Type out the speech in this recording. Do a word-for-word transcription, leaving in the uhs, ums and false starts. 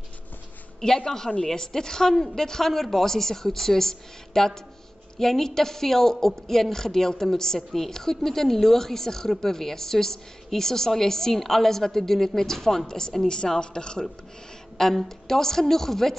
Jy kan gaan lees. Dit gaan dit gaan oor basiese goed soos dat jy nie te veel op een gedeelte moet sit nie. Goed moet in logiese groepe wees. Soos hierso sal jy sien alles wat te doen het met font is in dieselfde groep. Um, daar's genoeg wit.